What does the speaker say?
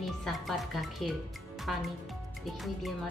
চাহপাত, গাখীৰ, পানী এইখিনি দি আমাৰ।